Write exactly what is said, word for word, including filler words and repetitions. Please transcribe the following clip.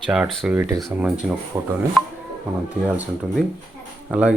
Charts వీటికి సంబంధించిన ఒక ఫోటోని మనం తీయాల్సి ఉంటుంది. అలాగే.